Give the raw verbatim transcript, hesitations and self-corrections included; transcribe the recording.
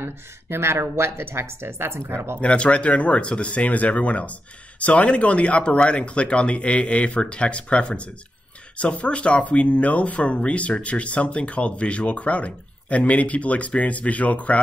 No matter what the text is. That's incredible. Yeah. And that's right there in Word, so the same as everyone else. So I'm gonna go in the upper right and click on the A A for text preferences. So first off, we know from research there's something called visual crowding, and many people experience visual crowding.